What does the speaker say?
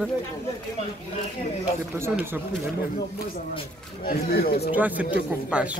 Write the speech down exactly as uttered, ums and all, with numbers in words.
Ces personnes ne sont plus les mêmes. Tu as accepté qu'on passe.